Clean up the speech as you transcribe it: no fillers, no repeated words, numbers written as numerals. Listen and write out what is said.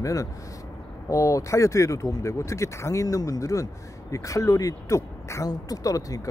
다이어트에도 도움되고, 특히 당 있는 분들은 이 칼로리 뚝, 당 뚝 떨어뜨리니까.